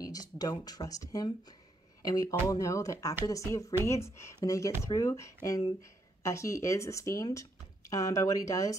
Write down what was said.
You just don't trust him. And we all know that after the Sea of Reeds, when they get through and he is esteemed by what he does.